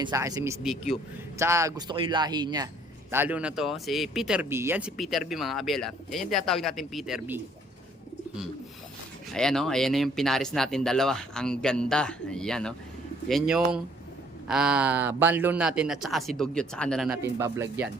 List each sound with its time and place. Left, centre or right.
0.0 s a man's voice: centre
9.3 s speech: centre
17.2 s a man's voice: centre